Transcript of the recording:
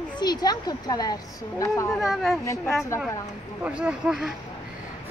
Sì, c'è anche un traverso da fare nel pozzo da 40. Pozzo da 40.